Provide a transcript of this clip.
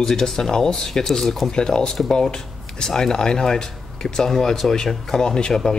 So sieht das dann aus. Jetzt ist es komplett ausgebaut, ist eine Einheit, gibt es auch nur als solche, kann man auch nicht reparieren.